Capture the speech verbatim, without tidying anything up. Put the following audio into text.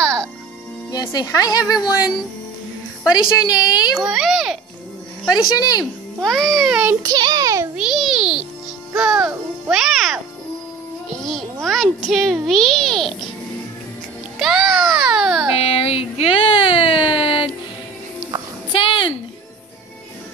Yeah, say hi everyone. What is your name? Good. What is your name? One, two, three, go. Wow. One, two, three. Go. Very good. Ten.